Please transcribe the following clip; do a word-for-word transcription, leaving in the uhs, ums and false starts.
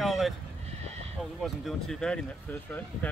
Oh, that I wasn't doing too bad in that first race. That.